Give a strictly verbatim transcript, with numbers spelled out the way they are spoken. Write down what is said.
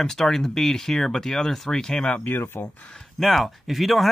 Starting the bead here, but the other three came out beautiful. Now, if you don't have